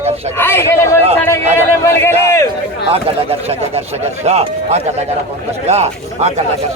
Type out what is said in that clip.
8 1100, 1100, 1100, 8 1150 টাকা, 8 1150 টাকা, 8 11।